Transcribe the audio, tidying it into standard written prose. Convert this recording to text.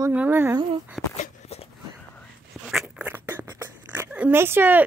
Make sure.